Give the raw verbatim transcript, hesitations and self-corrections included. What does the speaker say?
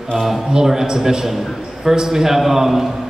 Uh, hold our exhibition. First, we have um,